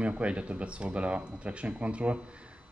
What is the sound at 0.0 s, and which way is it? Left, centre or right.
Speech, right.